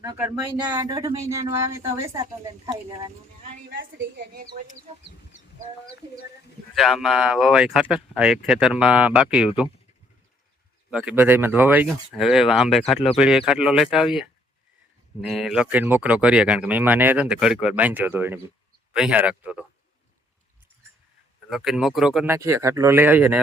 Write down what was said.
નકર મહિના દોઢ મહિનાનું આવે તો વેસાતો લઈને ખાઈ લેવાનું. ને આણી વાસળી છે ને એક ઓલી છે 2.5 વર્ષની. આમાં વવાઈ ખાતર, આ એક ખેતરમાં બાકી હતું, બાકી બધાયમાં તો વવાઈ ગયું. હવે આંબે ખાટલો પીડીએ, ખાટલો લેતા આવીએ ને લકીને મોકરો કરીએ, કારણ કે મહેમાન આવ્યા હતા ને તો ઘડીક વાર બાંધ્યો હતો, એને ભૈયા રાખતો હતો. લકીને મોકરો કરી નાખીએ, ખાટલો લઈ આવીએ ને.